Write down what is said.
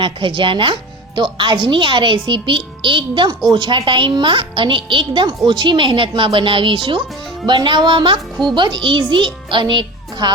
ખજાના. તો આજની આ રેસીપી એકદમ ઓછા ટાઈમમાં અને એકદમ ઓછી મહેનતમાં બનાવીશું. બનાવવામાં ખૂબ જ ઇઝી અને